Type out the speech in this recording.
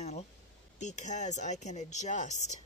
Because I can adjust.